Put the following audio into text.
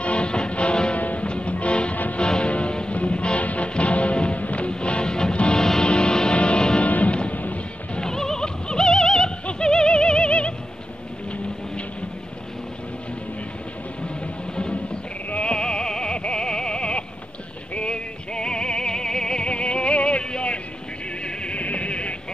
Brava, con gioia infinita.